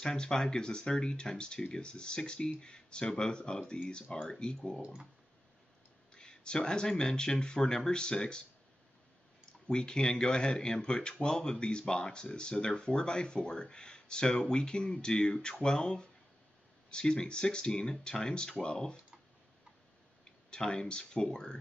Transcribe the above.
Times 5 gives us 30, times 2 gives us 60, so both of these are equal. So as I mentioned, for number 6, we can go ahead and put 12 of these boxes. So they're 4 by 4. So we can do 16 times 12 times 4.